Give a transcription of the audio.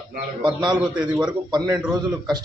14వ తేదీ వరకు 12 రోజులు.